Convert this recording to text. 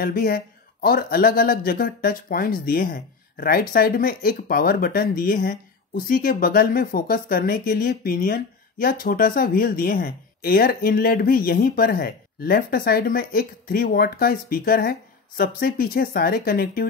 भी है और अलग अलग जगह टच पॉइंट्स दिए हैं। राइट साइड में एक पावर बटन दिए हैं, उसी के बगल में फोकस करने के लिए पिनियन या छोटा सा व्हील दिए हैं। एयर इनलेट भी यहीं पर है। लेफ्ट साइड में एक 3 वाट का स्पीकर है। सबसे पीछे सारे कनेक्टिविटी।